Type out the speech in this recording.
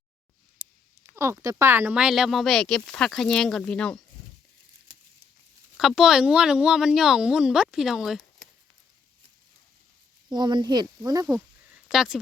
ออกแต่ป่าหน่อไม้แล้วมาแวะเก็บผักขะแยงก่อนพี่น้อง เขาปล่อยงัวแล้วงัวมันย่องมุ่นเบิดพี่น้องเอ้ย งัวมันเห็ดเบิ่งนะผู้ จากสิ